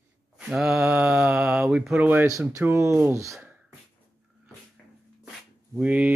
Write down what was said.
We put away some tools. We